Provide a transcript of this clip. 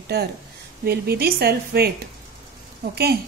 Will be the self weight. Okay.